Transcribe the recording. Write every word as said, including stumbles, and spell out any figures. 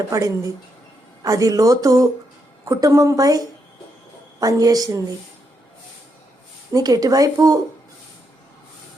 ఏర్పడింది. అది లోతు కుటుంబంపై పనిచేసింది. నీకు ఎటువైపు?